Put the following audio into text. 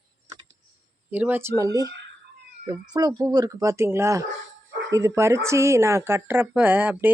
இருவாச்சி மல்லி எவ்வளோ பூ இருக்குது பார்த்தீங்களா? இது பறித்து நான் கட்டுறப்ப அப்படியே.